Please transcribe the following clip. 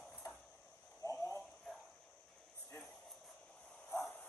One more? Yeah. Let's get it. Huh?